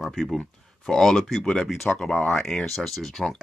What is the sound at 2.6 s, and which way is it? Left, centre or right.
Speech, centre.